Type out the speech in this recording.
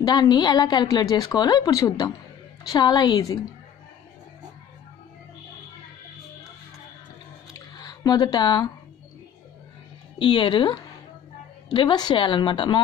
దాన్ని ఎలా క్యాలిక్యులేట్ చేసుకోవాలో ఇప్పుడు చూద్దాం. చాలా ఈజీ. మొదట ఇయర్ రివర్స్ చేయాలన్నమాట.